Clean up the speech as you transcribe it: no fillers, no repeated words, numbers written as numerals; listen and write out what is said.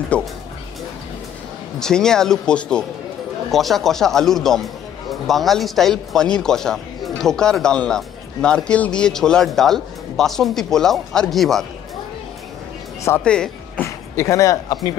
ঝিঙে আলু পোস্ত, কষা কষা আলুর দম, বাঙালি স্টাইল পনির কষা, ধোকার ডালনা, নারকেল দিয়ে ছোলার ডাল, বাসন্তী পোলাও আর ঘি ভাত। সাথে এখানে আপনি।